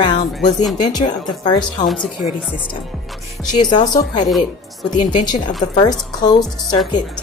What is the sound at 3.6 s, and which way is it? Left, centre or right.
Speech, centre.